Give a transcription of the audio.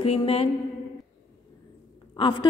Cream Man. After